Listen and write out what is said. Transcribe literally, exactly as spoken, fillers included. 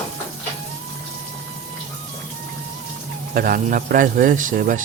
রান্না প্রায় হয়ে এসছে, এবার।